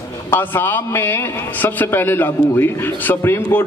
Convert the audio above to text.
आसाम में सबसे पहले लागू हुई। Supreme court.